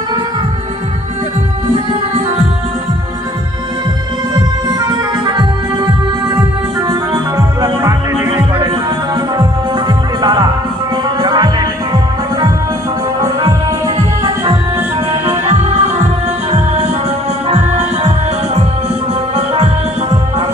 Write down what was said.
Suraj Pandey degree college.